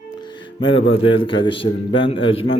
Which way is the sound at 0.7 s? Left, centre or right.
Left.